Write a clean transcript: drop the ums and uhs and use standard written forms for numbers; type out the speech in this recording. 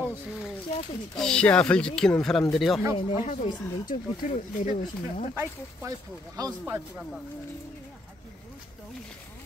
씨앗을 지키는 사람들이요? 네, 하고 있습니다. 이쪽 밑으로 내려오시면. 파이프, 하우스 파이프 간다.